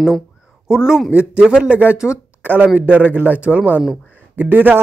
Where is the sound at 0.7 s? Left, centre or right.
Centre.